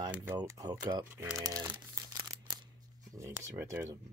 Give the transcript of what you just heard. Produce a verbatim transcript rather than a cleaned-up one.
nine volt hookup, and you can see right there is a